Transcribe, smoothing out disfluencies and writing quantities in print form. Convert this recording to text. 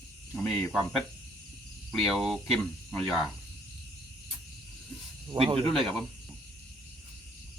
มีความเผ็ด เปรี้ยวเค็มอะไรอย่าง ฟินสุดๆเลยครับผม